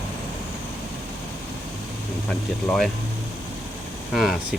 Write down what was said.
1750